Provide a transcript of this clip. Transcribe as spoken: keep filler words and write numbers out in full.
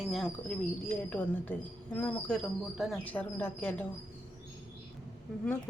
ഞങ്ങൾക്കൊരു വീഡിയോ ആയിട്ട് വന്നിട്ട് ഇന്ന് നമുക്ക് റംബൂട്ടാൻ അച്ചാറുണ്ടാക്കിയാലോ? ഇന്ന്.